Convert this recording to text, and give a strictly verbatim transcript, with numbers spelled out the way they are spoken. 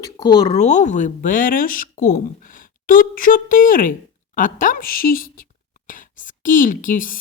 Корови бережком. Тут чотири, а там шість. Скільки